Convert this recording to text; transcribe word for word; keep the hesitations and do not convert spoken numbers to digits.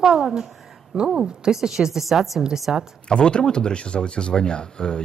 Ну, тисяч шістдесят-сімдесят. А ви отримуєте, до речі, за ці звання? Е,